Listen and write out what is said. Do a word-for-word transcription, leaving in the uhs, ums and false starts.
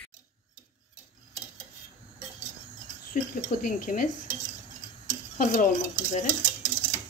Sütlü pudingimiz hazır olmak üzere.